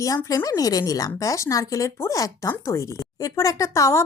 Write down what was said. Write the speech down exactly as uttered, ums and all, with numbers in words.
Medium ফ্লেমে নেড়ে নিলাম। ব্যাস, নারকেলের পুর একদম তৈরি। এরপর একটা তাওয়া।